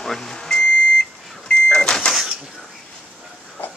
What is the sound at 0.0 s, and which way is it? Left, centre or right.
Vehicle, centre.